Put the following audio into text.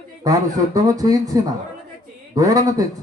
తాను శుద్ధము చేయించిన దూడను తెచ్చి.